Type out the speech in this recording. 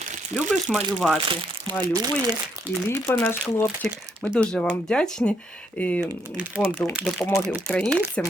Любиш малювати? Малює і ліпе наш хлопчик. Ми дуже вам вдячні і фонду допомоги українцям.